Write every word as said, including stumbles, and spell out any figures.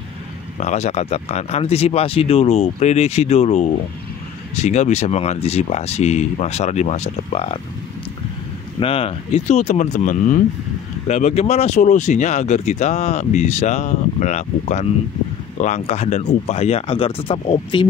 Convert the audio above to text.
Maka saya katakan antisipasi dulu, prediksi dulu, sehingga bisa mengantisipasi masalah di masa depan. Nah, itu teman-teman. Lah, bagaimana solusinya agar kita bisa melakukan langkah dan upaya agar tetap optimis?